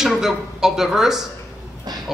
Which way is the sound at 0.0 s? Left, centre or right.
Centre.